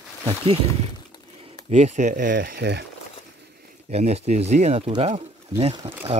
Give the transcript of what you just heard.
Aqui, esse é anestesia natural, né?